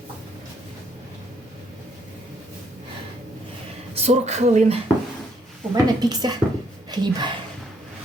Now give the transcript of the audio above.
40 хвилин у мене пікся хліб.